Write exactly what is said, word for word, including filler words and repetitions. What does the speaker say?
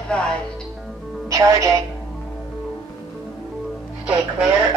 Advised. Charging. Stay clear.